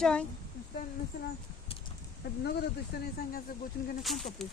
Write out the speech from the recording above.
Üstten mesela hadi ne kadar dıştan insan gelse götünü gene sen topluyorsun.